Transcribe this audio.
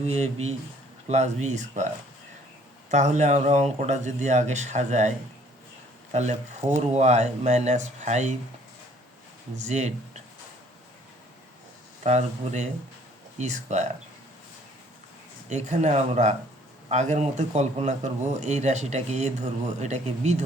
A B plus B square. তাহলে আমরা অঙ্কটা যদি আগে সাজাই, তাহলে 4y minus 5z তারপরে স্কোয়ার। এখানে আমরা আগের মতো কল্পনা করব, এই রাশিটাকে এ ধরবো, এটাকে বি।